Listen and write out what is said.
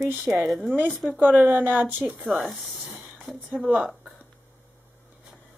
Appreciated, unless we've got it in our checklist. Let's have a look.